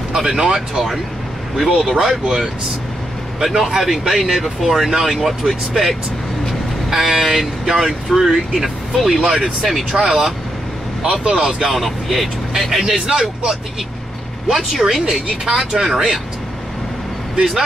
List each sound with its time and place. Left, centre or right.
0.2 s speech: centre
1.6 s speech: centre
2.2 s speech: right
3.5 s speech: centre
9.2 s speech: centre
9.7 s speech: centre
11.0 s speech: right
11.7 s speech: centre
12.8 s speech: centre
14.5 s speech: centre